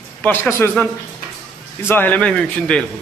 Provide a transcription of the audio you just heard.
Başqa sözlə izah eləmək mümkün deyil bunu.